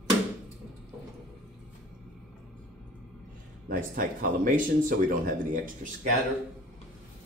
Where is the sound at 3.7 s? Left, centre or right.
Right.